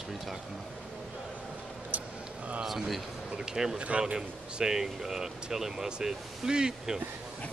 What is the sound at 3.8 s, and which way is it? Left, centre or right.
Speech, right.